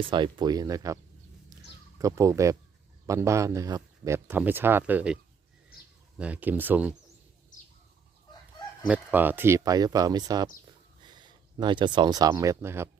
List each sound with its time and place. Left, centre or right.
0.0 s speech: centre
2.0 s speech: centre
8.9 s speech: centre
10.7 s a sound: centre